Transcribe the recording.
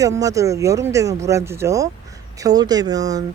엄마들 여름 되면 물 안 주죠. 겨울 되면.